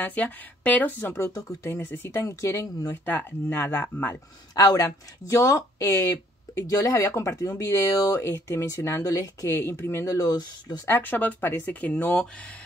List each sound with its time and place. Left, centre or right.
0.0 s speech: left
1.1 s speech: left
2.4 s speech: left
2.9 s speech: left
4.1 s speech: left
7.6 s speech: left
7.9 s speech: left
8.5 s speech: left
9.5 s speech: left
10.0 s speech: left
10.9 s speech: left